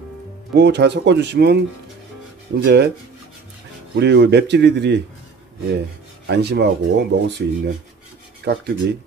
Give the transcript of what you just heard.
잘 섞어주시면 이제 우리 맵찔이들이 안심하고 먹을 수 있는 깍두기.